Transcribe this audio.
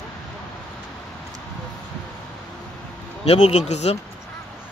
Ne buldun kızım?